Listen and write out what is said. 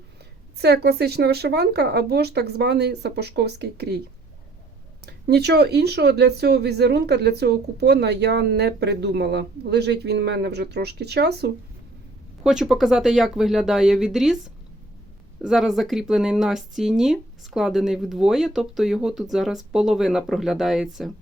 Це класична вишиванка або ж так званий сапожковський крій. Нічого іншого для цього візерунка, для цього купона я не придумала. Лежить він в мене вже трошки часу. Хочу показати, як виглядає відріз. Зараз закріплений на стіні, складений вдвоє, тобто його тут зараз половина проглядається.